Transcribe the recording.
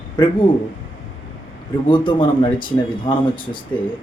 ప్రభువుతో మనం నడిచిన విధానము చూస్తే.